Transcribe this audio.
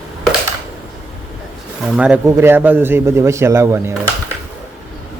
મારે કુકરી આ બાજુ છે, એ બધી વચ્ચે લાવવાની હવે.